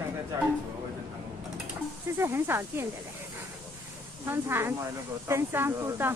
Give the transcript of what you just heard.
这是很少见的嘞，通常登山步道。